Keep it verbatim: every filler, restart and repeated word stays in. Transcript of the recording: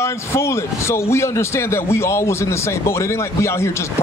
Foolish. So we understand that we all was in the same boat. It ain't like we out here just.